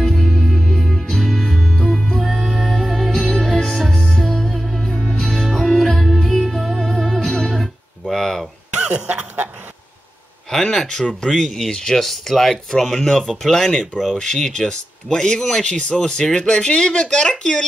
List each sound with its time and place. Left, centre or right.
0.0 s music: centre
1.9 s music: centre
2.2 s music: centre
7.5 s guitar: centre
10.5 s speech: centre
12.0 s speech: centre; by 17.6 s left